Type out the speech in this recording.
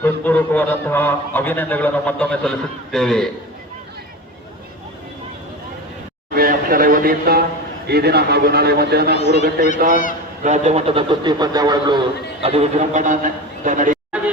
ಹೃತ್ಪೂರ್ವಕವಾದಂತಹ ಅಭಿನಂದನೆಗಳನ್ನು ಮತ್ತೊಮ್ಮೆ ಸಲ್ಲಿಸುತ್ತಿದ್ದೇವೆ. ವ್ಯಾಯಾಮಶಾಲೆ ವತಿಯಿಂದ ಈ ದಿನ ಹಾಗೂ ನಾಳೆ ಮಧ್ಯಾಹ್ನ 3 ಗಂಟೆಯಿಂದ ರಾಜ್ಯ ಮಟ್ಟದ ಕುಸ್ತಿ ಪಂದ್ಯಾವಳಿಗಳು ಅದು ವಿಜೃಂಭಣೆಯಿಂದ.